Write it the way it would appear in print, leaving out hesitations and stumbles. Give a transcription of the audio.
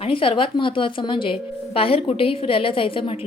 आणि सर्वात महत्त्वाचं म्हणजे बाहेर कुठेही फिरायला जायचं म्हटलं.